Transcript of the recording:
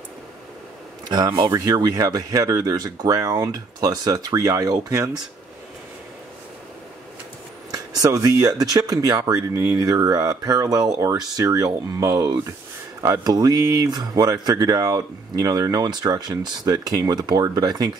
Over here we have a header. There's a ground plus 3 I/O pins. So the chip can be operated in either parallel or serial mode. I believe what I figured out, you know, there are no instructions that came with the board, but I think